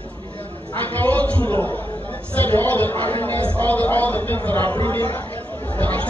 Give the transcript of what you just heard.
Anka otu no sɛbi all the arenas, all the things that are bringing the.